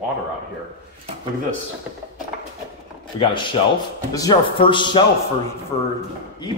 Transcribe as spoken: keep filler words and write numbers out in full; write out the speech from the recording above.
Water out here. Look at this. We got a shelf. This is our first shelf for, for